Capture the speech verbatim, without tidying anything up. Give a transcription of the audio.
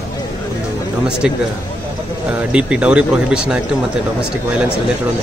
ಒಂದು domestic D P dowry prohibition act ಮತ್ತು domestic violence related ಒಂದು.